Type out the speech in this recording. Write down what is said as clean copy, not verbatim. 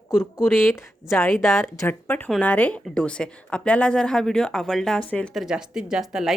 कुरकुरीत, जाळीदार, झटपट होणारे डोसे. आपल्याला जर हा व्हिडिओ आवडला असेल तर जास्तीत जास्त लाईक.